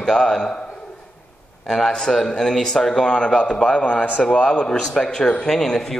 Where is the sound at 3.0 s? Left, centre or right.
Centre.